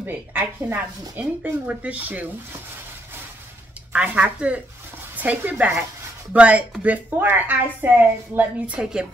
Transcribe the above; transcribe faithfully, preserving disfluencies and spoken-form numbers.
Big. I cannot do anything with this shoe. I have to take it back. But before I said, let me take it